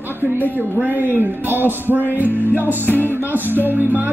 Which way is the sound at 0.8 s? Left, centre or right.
Right.